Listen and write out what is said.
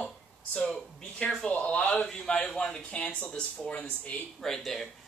So be careful. A lot of you might have wanted to cancel this 4 and this 8 right there.